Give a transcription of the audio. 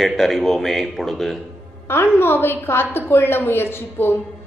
கேட்டறிவோமே இப்பொழுது. ஆன்மாவை காத்துக்கொள்ள முயற்சிப்போம்.